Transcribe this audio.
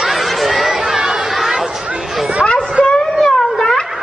Açtığın yolda.